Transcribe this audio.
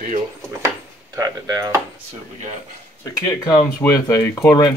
Deal. We can tighten it down and see what we got. The kit comes with a 1/4 inch.